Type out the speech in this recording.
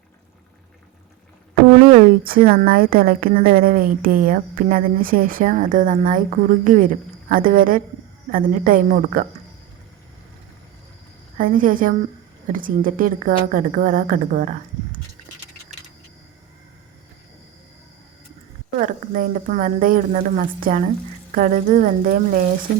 പുളി ഒഴിച്ച് നന്നായി തിളയ്ക്കുന്നത് വരെ വെയിറ്റ് ചെയ്യുക. പിന്നെ അതിന് ശേഷം അത് നന്നായി കുറുകി വരും. അതുവരെ അതിന് ടൈം കൊടുക്കുക. അതിന് ശേഷം ഒരു ചീഞ്ചട്ടി എടുക്കുക. കടുക് വറ, കടുക് വറ. വറുക്കുന്നതിന്റെ ഒപ്പം വെന്തയം ഇടുന്നത് മസ്റ്റാണ്. കടുക്, വെന്തയം, ലേശം.